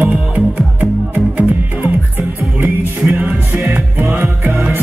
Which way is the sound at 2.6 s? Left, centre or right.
Right.